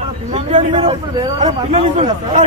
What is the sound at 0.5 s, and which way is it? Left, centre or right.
A man's voice, right.